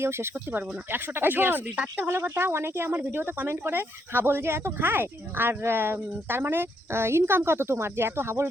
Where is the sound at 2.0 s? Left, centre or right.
Right.